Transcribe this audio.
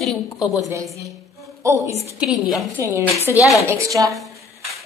Three cupboards there is here. Oh, it's three. I'm putting in. So they have an extra.